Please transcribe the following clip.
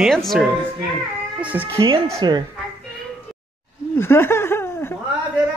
Cancer. This is cancer.